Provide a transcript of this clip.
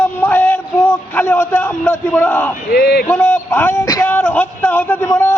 মায়ের বুক খালি হতে আমরা দিব না, কোনো ভাইকে আর হত্যা হতে দিব না।